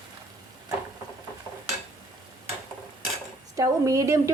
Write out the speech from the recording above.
Stove medium to